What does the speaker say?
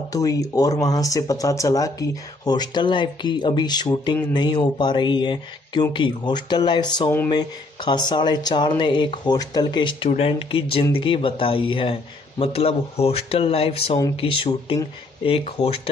हुई और वहां से पता चला कि हॉस्टल लाइफ की अभी शूटिंग नहीं हो पा रही है, क्योंकि hostel life song में खासाले चार ने एक हॉस्टल के स्टूडेंट की ज़िंदगी बताई है। मतलब hostel life song की शूटिंग एक हॉस्टल।